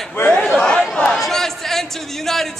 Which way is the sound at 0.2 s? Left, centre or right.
Left.